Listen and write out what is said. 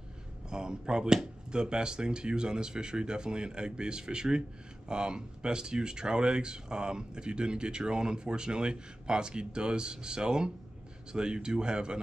Probably the best thing to use on this fishery, definitely an egg-based fishery. Best to use trout eggs. If you didn't get your own, unfortunately, Pautzke does sell them, so that you do have an